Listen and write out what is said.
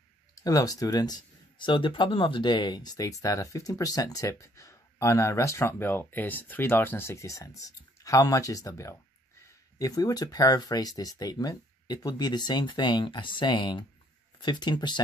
Hello students. So the problem of the day states that a 15% tip on a restaurant bill is $3.60. How much is the bill? If we were to paraphrase this statement, it would be the same thing as saying 15%